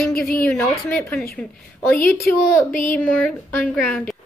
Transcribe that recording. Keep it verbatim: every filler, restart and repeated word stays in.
I'm giving you an ultimate punishment. Well, you two will be more ungrounded.